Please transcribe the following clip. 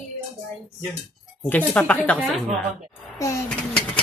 Guys, ipapakita ko sa inyo. Baby.